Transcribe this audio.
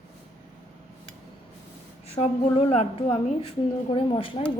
সবগুলো লাড্ডু আমি সুন্দর করে মশলায়।